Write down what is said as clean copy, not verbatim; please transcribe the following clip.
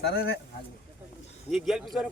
నీకు గెలిపించాను.